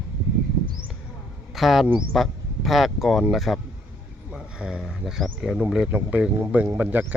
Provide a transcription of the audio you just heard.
ทานประภากรนะครับ นะครับ เดี๋ยวหนุ่มเลดลงไปเบิ่งบรรยากาศ